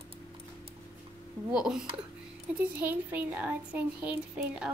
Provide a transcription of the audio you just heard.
Wow. Het is heel veel, het zijn heel veel.